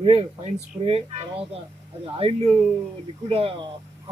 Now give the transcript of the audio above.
Fine spray, తర్వాత అది oil liquid.